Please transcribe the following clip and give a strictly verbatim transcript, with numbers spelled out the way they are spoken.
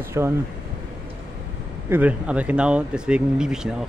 Ist schon übel, aber genau deswegen liebe ich ihn auch.